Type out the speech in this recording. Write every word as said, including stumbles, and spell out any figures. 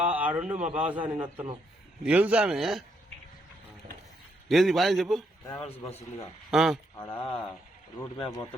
ఆడుండు మా బావసా నేను వస్తున్నాం. ఏం సామి, ఏంది బాగా చెప్పు. ట్రావెల్స్ బస్ ఉందిగా. ఆ. ఆడ రూట్ మ్యాప్ మొత్తం.